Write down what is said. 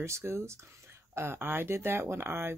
Schools. I did that when I